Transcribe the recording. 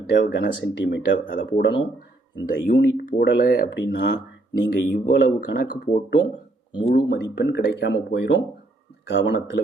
Metre கன centimetre அதை போடணும். இந்த யூனிட் போடலை அப்படின்னா நீங்கள் இவ்வளவு கணக்கு போட்டும் முழு மதிப்பெண் கிடைக்காம போயிடும். கவனத்தில்.